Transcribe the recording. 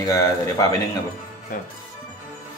นี่ก็เดี๋ยวพาไปนึ่งครับผม ครับ